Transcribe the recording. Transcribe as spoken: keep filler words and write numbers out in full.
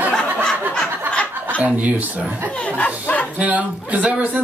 And you, sir. You know, because ever since